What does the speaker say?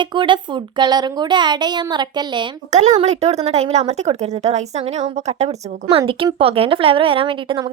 കൂടെ ഫുഡ് കളറും കൂടെ ആഡ് ചെയ്യാൻ മറക്കല്ലേ. കുക്കറിൽ നമ്മൾ ഇട്ട് കൊടുക്കുന്ന ടൈമിൽ അമർത്തി കൊടുക്കരുത് കേട്ടോ. റൈസ് അങ്ങനെ ആകുമ്പോൾ കട്ട പിടിച്ച് പോകും. മന്തിക്കും പുകേന്റെ ഫ്ലേവർ വരാൻ വേണ്ടിയിട്ട് നമുക്ക്.